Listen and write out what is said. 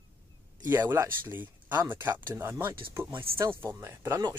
Yeah, well, actually, I'm the captain. I might just put myself on there, but I'm not